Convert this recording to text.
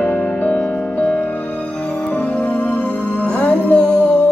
I know.